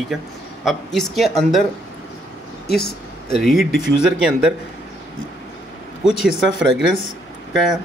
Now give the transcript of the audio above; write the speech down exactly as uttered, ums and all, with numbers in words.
ठीक है। अब इसके अंदर, इस रीड डिफ्यूज़र के अंदर कुछ हिस्सा फ्रेगरेंस का है।